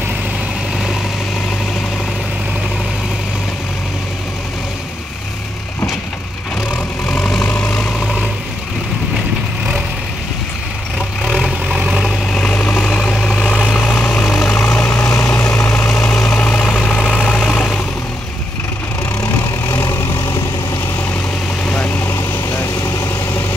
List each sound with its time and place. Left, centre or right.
7.4 s vehicle: centre
12.3 s vehicle: centre
13.8 s vehicle: left
14.6 s vehicle: left
16.4 s vehicle: centre
16.9 s vehicle: left
22.0 s vehicle: left